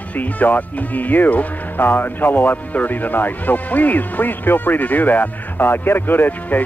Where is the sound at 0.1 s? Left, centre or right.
Left.